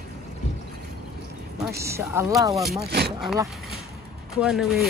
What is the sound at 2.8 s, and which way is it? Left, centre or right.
Speech, right.